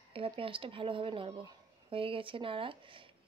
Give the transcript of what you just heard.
এবার পেঁয়াজটা ভালোভাবে নাড়বো। হয়ে গেছে নাড়া।